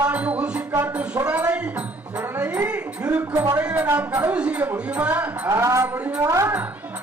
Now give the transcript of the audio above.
ஊசிக்காட்டு சுடலை இருக்கும் வரையில நாம் களவு செய்ய முடியுமா? முடியுமா?